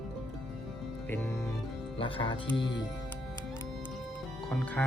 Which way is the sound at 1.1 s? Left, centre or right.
Centre.